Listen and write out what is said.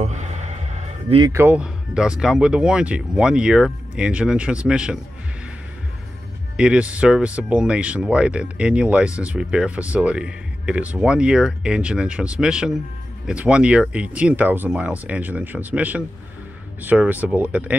Vehicle does come with a warranty, 1 year engine and transmission. It is serviceable nationwide at any licensed repair facility. It is 1 year engine and transmission. It's 1 year, 18,000 miles engine and transmission. Serviceable at